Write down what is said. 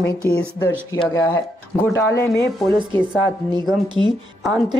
में केस दर्ज किया गया है। घोटाले में पुलिस के साथ निगम की आंतरिक।